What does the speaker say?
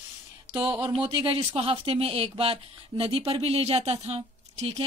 तो और मोती गज इसको हफ्ते में एक बार नदी पर भी ले जाता था, ठीक है।